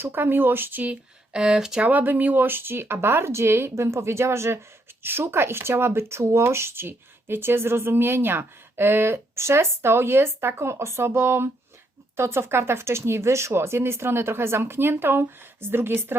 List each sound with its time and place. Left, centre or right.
0.0 s speech: right
1.3 s speech: centre
1.8 s speech: right